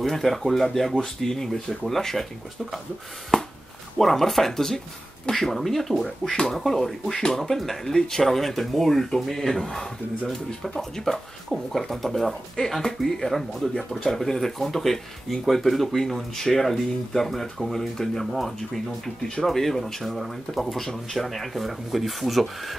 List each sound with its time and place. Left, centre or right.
0.0 s speech: centre
3.3 s a sound: centre
4.0 s speech: centre
18.2 s speech: centre
18.6 s speech: centre
19.4 s speech: centre